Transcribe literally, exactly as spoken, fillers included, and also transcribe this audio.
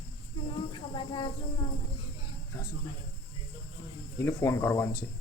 મને ખબર રાજુ. એને ફોન કરવાનો છે.